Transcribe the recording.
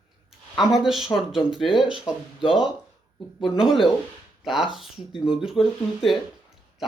আমাদের স্বরযন্ত্রে শব্দ উৎপন্ন হলেও তা শ্রুতিমধুর করে তুলতে।